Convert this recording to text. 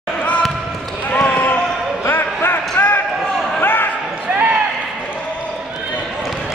Back, back, back, back!